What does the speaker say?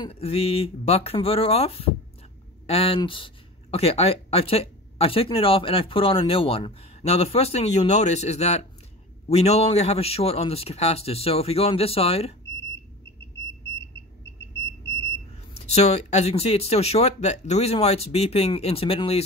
The buck converter off, and okay, I've taken it off and I've put on a new one. Now the first thing you'll notice is that we no longer have a short on this capacitor. So if we go on this side, so as you can see, it's still short. The reason why it's beeping intermittently is